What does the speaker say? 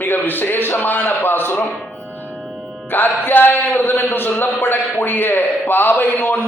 மிக விசேஷமான பாசுரம். காத்யாயனி விரதம் என்று சொல்லப்படக்கூடிய பாவை நோன்பு.